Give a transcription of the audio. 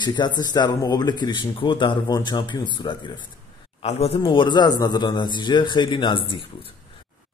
شکستش در مقابل کریشنکو در ONE Championship صورت گرفت. البته مبارزه از نظر نتیجه خیلی نزدیک بود.